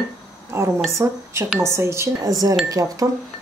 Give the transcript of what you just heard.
Aroması çıkması için ezerek yaptım.